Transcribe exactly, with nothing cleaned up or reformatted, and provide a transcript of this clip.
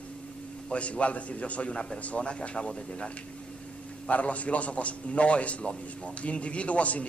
O es igual decir yo soy una persona que acabo de llegar. Para los filósofos no es lo mismo. Individuo significa